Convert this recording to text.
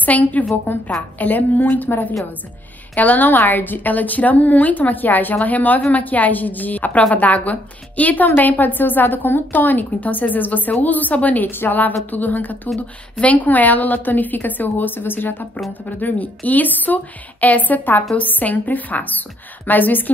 Sempre vou comprar. Ela é muito maravilhosa. Ela não arde, ela tira muito maquiagem, ela remove a maquiagem de a prova d'água e também pode ser usada como tônico. Então, se às vezes você usa o sabonete, já lava tudo, arranca tudo, vem com ela, ela tonifica seu rosto e você já tá pronta pra dormir. Isso, essa etapa eu sempre faço. Mas o skin